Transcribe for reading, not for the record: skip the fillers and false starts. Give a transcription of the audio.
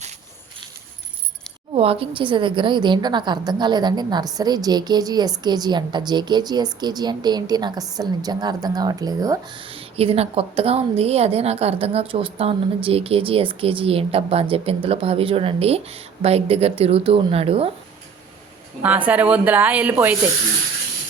Walking చేసే దగ్గర ఇదేంటో నాకు అర్థం కాలేదండి. నర్సరీ జేకేజీ ఎస్కేజీ అంట. జేకేజీ ఎస్కేజీ అంటే ఏంటి నాకు అస్సలు నిజంగా అర్థం కావట్లేదు. ఇది నాకు కొత్తగా ఉంది, అదే నాకు అర్థం కాక చూస్తూ ఉన్నాను. జేకేజీ ఎస్కేజీ ఏంటబ్బా అని చెప్పి. ఇంతలో భావి చూడండి బైక్ దగ్గర తిరుగుతూ ఉన్నాడు. సరే వద్దురా, వెళ్ళిపోయితే.